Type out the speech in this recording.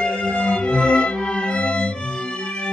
(no speech)